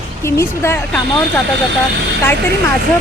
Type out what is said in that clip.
की मी सुद्धा कामावर जाता जाता काहीतरी माझं.